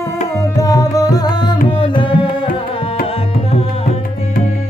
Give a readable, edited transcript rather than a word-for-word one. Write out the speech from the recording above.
गावां मुलाकातें।